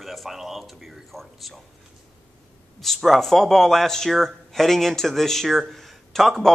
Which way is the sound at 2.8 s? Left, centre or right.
Centre.